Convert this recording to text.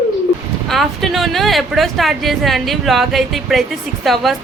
Afternoon ఎప్పుడో start చేశానండి vlog అయితే. ఇప్పుడైతే 6 అవర్స్.